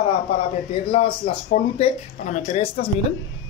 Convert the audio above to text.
Para meter las Hollowtech, para meter estas, miren.